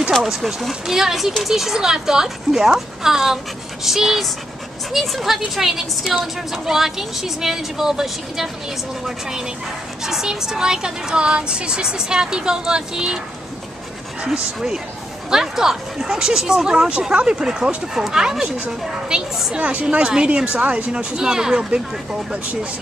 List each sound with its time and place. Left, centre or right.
0.2 s a woman's voice: centre
10.0 s a woman's voice: centre
14.2 s a woman's voice: centre
19.5 s speech: right